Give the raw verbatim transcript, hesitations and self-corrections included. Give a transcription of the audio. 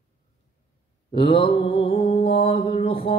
والله.